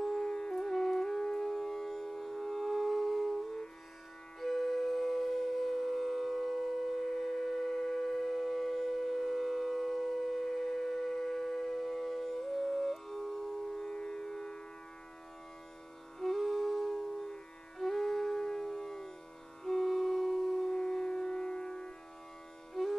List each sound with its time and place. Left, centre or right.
0.0 s music: centre
4.4 s siren: centre
13.8 s music: centre
16.2 s music: centre
20.7 s siren: centre
22.8 s music: centre